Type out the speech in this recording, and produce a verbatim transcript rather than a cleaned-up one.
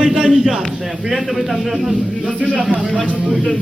Майдані я стояв, я тебе там не один раз бачив.